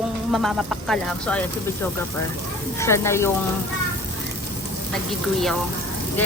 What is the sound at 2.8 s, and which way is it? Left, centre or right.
Speech, centre.